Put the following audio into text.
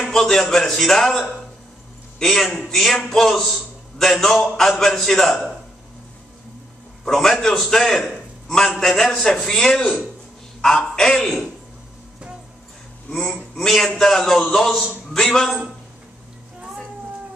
Tiempos de adversidad y en tiempos de no adversidad. ¿Promete usted mantenerse fiel a Él mientras los dos vivan?